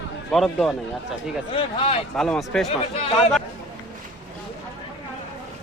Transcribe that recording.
বরফ দেওয়া নেই। আচ্ছা ঠিক আছে, ভালো মাছ, ফ্রেশ মাছ।